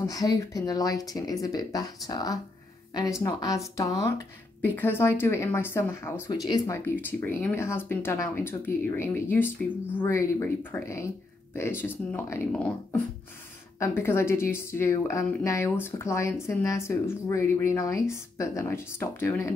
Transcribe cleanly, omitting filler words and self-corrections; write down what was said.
I'm hoping the lighting is a bit better and it's not as dark, because I do it in my summer house, which is my beauty room. It has been done out into a beauty room. It used to be really, really pretty, but it's just not anymore. Because I did used to do nails for clients in there, so it was really, really nice, but then I just stopped doing it and